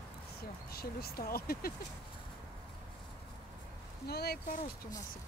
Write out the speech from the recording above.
Все, Шель устала. Но она и по росту у нас.